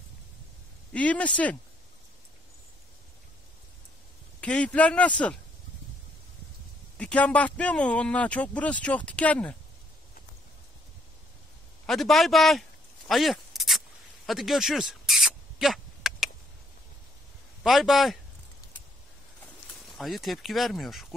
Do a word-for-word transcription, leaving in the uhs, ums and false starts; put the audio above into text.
İyi misin? Keyifler nasıl? Diken batmıyor mu onlar çok? Burası çok dikenli. Hadi bay bay. Ayı. Hadi görüşürüz. Gel. Bay bay. Ayı tepki vermiyor.